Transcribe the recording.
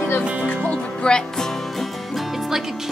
Of cold regret. It's like a